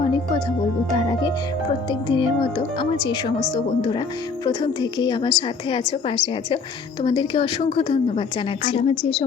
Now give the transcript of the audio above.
অনেক কথা বলবো, তার আগে প্রত্যেক দিনের মতো আমার যে সমস্ত বন্ধুরা প্রথম থেকেই আমার সাথে আছো, পাশে আছো, তোমাদেরকে অসংখ্য ধন্যবাদ জানাচ্ছি। আর আমার যে